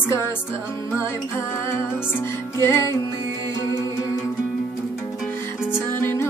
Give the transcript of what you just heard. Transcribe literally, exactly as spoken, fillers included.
Scars that my past gave me, turning.